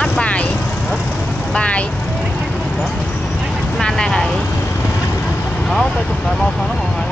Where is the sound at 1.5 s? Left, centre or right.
Left.